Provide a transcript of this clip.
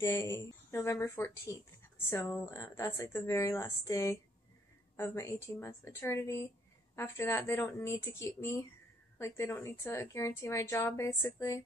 Day, November 14th. So that's like the very last day of my 18-month maternity. After that, they don't need to keep me. Like, they don't need to guarantee my job, basically.